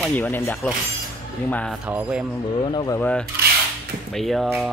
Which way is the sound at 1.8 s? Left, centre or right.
Centre.